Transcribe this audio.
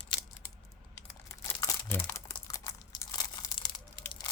네.